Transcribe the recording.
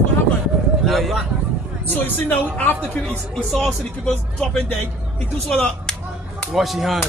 What happened? Yeah. So you see now, after people, he saw the people dropping dead, he do so that. Wash his hands.